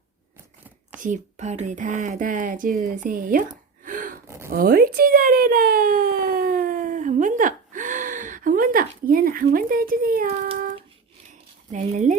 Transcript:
지퍼를 닫아주세요. 옳지, 잘해라. 한 번 더. 한 번 더. 이하나, 한 번 더 해주세요. 랄랄랄.